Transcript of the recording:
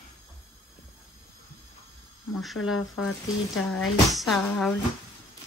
মশলাপাতি, ডাইল, চাউল।